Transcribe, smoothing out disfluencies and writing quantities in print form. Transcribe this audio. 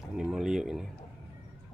Ini Molio ini.